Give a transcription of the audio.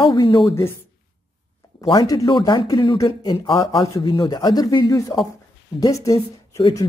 Now we know this pointed load 9 kilonewton, and also we know the other values of distance, so it will